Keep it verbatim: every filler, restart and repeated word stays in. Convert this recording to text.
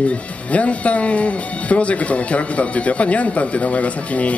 ニャンタンプロジェクトのキャラクターっていうと、やっぱりニャンタンっていう名前が先に。